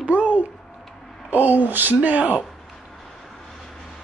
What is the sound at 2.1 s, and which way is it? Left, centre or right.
Speech, right.